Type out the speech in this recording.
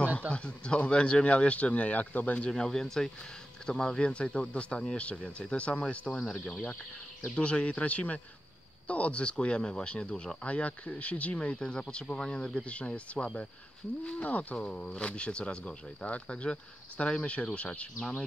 To będzie miał jeszcze mniej. A kto będzie miał więcej, kto ma więcej, to dostanie jeszcze więcej. To samo jest z tą energią. Jak dużo jej tracimy, to odzyskujemy właśnie dużo. A jak siedzimy i ten zapotrzebowanie energetyczne jest słabe, no to robi się coraz gorzej, tak? Także starajmy się ruszać. Mamy